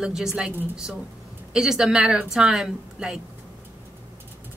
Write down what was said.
Look just like me. So it's just a matter of time, like.